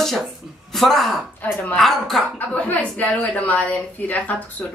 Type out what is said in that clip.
Faraha. Ay dhamaadeen. Carabka. Aba waxba isdaalin, way dhamaadeen. Fiiri, ciqaabta kusoo.